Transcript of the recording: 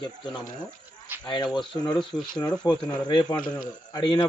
చెప్తున్నాము. ఆయన వస్తున్నాడు, చూస్తున్నాడు, పోతున్నాడు, రేపు అంటున్నాడు. అడిగిన.